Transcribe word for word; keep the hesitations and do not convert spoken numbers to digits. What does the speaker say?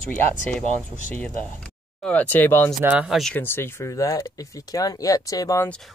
At Taybarns, we'll see you there. Alright, Taybarns now, as you can see through there, if you can. Yep, Taybarns.